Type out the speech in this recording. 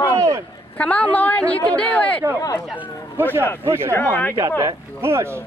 Come on, Lauren, you can do it. Push up, push up. Come on, you got that. Push.